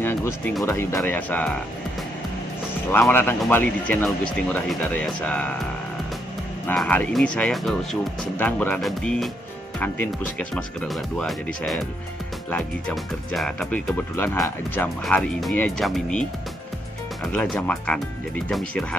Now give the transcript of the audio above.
Gusti Ngurah Yudarayasa. Selamat datang kembali di channel Gusti Ngurah Yudarayasa. Nah, hari ini saya sedang berada di kantin Puskesmas Gerokgak 2. Jadi saya lagi jam kerja, tapi kebetulan jam hari ini, jam ini adalah jam makan, jadi jam istirahat.